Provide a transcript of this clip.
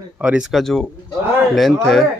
और इसका जो लेंथ है।